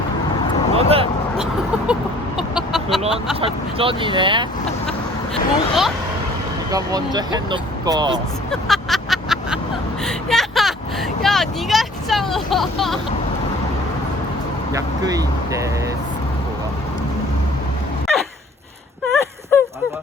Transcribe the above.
너는 그런 작전이네. 뭐가? 네가 먼저 해놓고. 야, 네가 했잖아. 役員です。ここは。